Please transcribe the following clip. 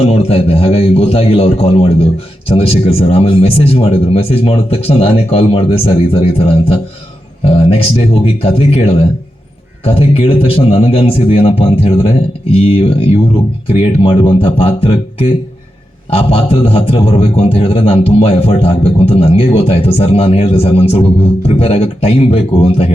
ನೋಡ್ತಾ ಇದ್ದೆ, ಹಾಗಾಗಿ ಗೊತ್ತಾಗಿಲ್ಲ ಅವ್ರು ಕಾಲ್ ಮಾಡಿದ್ದು ಚಂದ್ರಶೇಖರ್ ಸರ್. ಆಮೇಲೆ ಮೆಸೇಜ್ ಮಾಡಿದ್ರು. ಮೆಸೇಜ್ ಮಾಡಿದ ತಕ್ಷಣ ನಾನೇ ಕಾಲ್ ಮಾಡಿದೆ, ಸರ್ ಈ ಥರ ಈ ಥರ ಅಂತ. ನೆಕ್ಸ್ಟ್ ಡೇ ಹೋಗಿ ಕತೆ ಕೇಳಿದೆ. ಕತೆ ಕೇಳಿದ ತಕ್ಷಣ ನನಗನ್ಸಿದ್ದು ಏನಪ್ಪ ಅಂತ ಹೇಳಿದ್ರೆ, ಇವರು ಕ್ರಿಯೇಟ್ ಮಾಡಿರುವಂಥ ಪಾತ್ರಕ್ಕೆ, ಆ ಪಾತ್ರದ ಹತ್ರ ಬರಬೇಕು ಅಂತ ಹೇಳಿದ್ರೆ ನಾನು ತುಂಬ ಎಫರ್ಟ್ ಹಾಕಬೇಕು ಅಂತ ನನಗೆ ಗೊತ್ತಾಯಿತು. ಸರ್, ನಾನು ಹೇಳಿದೆ, ಸರ್, ನಂಗೆ ಸ್ವಲ್ಪ ಪ್ರಿಪೇರ್ ಆಗೋಕ್ಕೆ ಟೈಮ್ ಬೇಕು ಅಂತ.